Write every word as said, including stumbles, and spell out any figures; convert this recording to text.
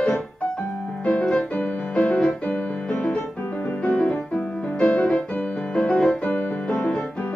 (no speech)